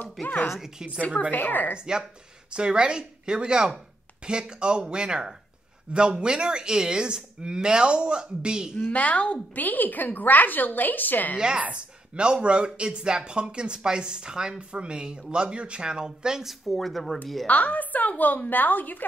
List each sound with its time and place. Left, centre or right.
0.0 s a woman's voice: left
2.5 s speech: right
8.9 s speech: left
9.6 s a woman's voice: left
11.3 s speech: centre
16.4 s speech: centre
17.5 s a woman's voice: left